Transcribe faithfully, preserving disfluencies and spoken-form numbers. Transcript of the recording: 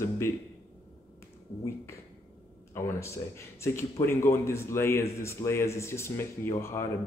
A bit weak, I want to say. It's like you're putting on these layers, these layers, it's just making your heart a